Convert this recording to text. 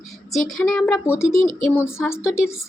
যেখানে আমরা প্রতিদিন এমন স্বাস্থ্য টিপস।